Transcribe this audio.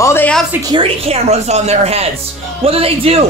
Oh, they have security cameras on their heads. What do they do?